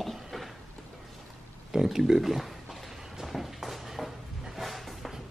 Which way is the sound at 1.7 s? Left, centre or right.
Centre.